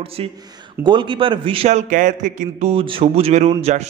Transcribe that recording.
করছি। গোলকিপার বিশাল ক্যাথকে কিন্তু সবুজ মেরুন জার্সি।